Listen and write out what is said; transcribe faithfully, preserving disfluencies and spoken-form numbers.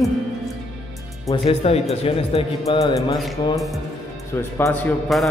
Pues esta habitación está equipada además con su espacio para